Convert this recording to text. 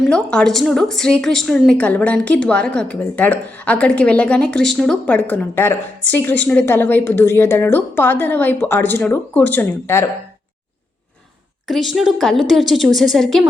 అర్జునుడు శ్రీకృష్ణుడిని కలవడానికి ద్వారకాకి వెళ్తాడు. అక్కడికి వెళ్ళగానే కృష్ణుడు పడుకుని ఉంటారు. శ్రీకృష్ణుడి తల వైపు దుర్యోధనుడు, పాదాల వైపు అర్జునుడు కూర్చొని ఉంటారు. కృష్ణుడు కళ్ళు తెరిచి చూసేసరికి.